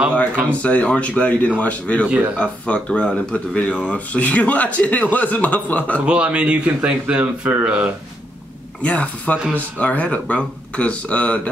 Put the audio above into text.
I come say, aren't you glad you didn't watch the video? Yeah. But I fucked around and put the video on so you can watch it. It wasn't my fault. Well, I mean, you can thank them for, yeah, for fucking our head up, bro. Because